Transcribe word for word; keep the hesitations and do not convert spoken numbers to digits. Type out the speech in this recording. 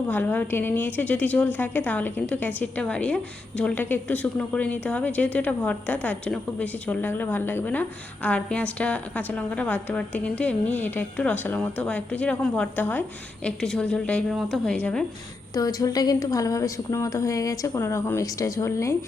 ভালোভাবে টেনে নিয়েছে। যদি ঝোল থাকে তাহলে কিন্তু ক্যাচিরটা বাড়িয়ে ঝোলটাকে একটু শুকনো করে নিতে হবে। যেহেতু এটা ভর্তা, তার জন্য খুব বেশি ঝোল লাগলে ভালো লাগবে না। আর পেঁয়াজটা কাঁচা লঙ্কাটা বাড়তে বাড়তে কিন্তু এমনি এটা একটু রসালো মতো বা একটু যেরকম ভর্তা হয় একটু ঝোল ঝোল টাইপের মতো হয়ে যাবে। তো ঝোলটা কিন্তু ভালোভাবে শুকনো মতো হয়ে গেছে, কোনো রকম এক্সট্রা ঝোল নেই।